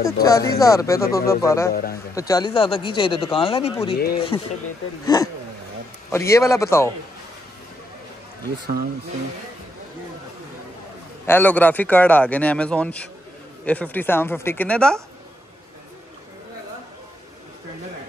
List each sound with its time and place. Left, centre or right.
0.0 s speech: centre
1.7 s a man's voice: left
2.1 s speech: centre
4.3 s speech: centre
11.2 s a man's voice: centre